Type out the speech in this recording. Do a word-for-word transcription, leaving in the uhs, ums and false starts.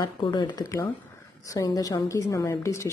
கூட எடுத்துக்கலாம். ஸோ இந்த சம்கீஸ் நம்ம எப்படி ஸ்டிச்